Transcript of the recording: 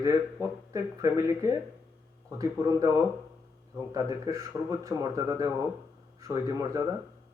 প্রত্যেক ফ্যামিলিকে ক্ষতিপূরণ দেওয়া হোক এবং তাদেরকে সর্বোচ্চ মর্যাদা দেওয়া হোক, শহীদি মর্যাদা।